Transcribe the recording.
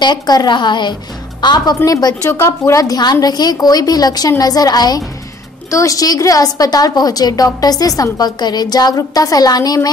कर रहा है। आप अपने बच्चों का पूरा ध्यान रखें। कोई भी लक्षण नजर आए तो शीघ्र अस्पताल पहुंचे, डॉक्टर से संपर्क करें। जागरूकता फैलाने में।